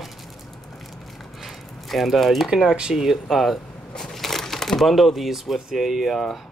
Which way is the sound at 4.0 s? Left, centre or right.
Centre.